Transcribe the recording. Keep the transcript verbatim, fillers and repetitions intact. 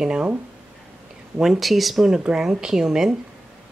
One teaspoon of ground cumin.